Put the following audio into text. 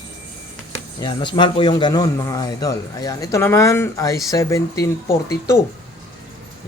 Ayan, mas mahal po yung ganun, mga idol. Ayan, ito naman ay 1742.